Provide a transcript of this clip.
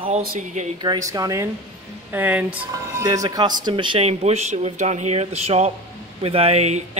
Hole so you can get your grease gun in, and there's a custom machine bush that we've done here at the shop with a